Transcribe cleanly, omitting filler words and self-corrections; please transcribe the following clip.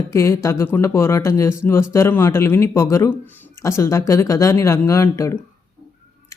తగ్గకుండా పోరాటం చేస్తుంది. వసుధార మాటలు విని పొగరు అసలు తగ్గదు కదా అని రంగా అంటాడు.